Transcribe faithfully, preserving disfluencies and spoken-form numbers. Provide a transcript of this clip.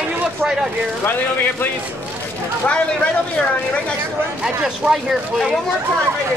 Can you look right out here? Riley, over here, please. Riley, right over here, honey, right next to her. And just right here, please. And one more time, right here.